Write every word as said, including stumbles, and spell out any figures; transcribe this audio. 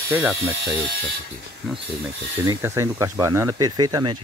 Sei lá como é que saiu esse troço aqui. Não sei como é que saiu. Sei nem que tá saindo do cacho de banana perfeitamente.